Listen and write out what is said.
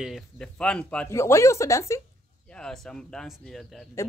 The fun part. Were you also dancing? Yeah, some dance there.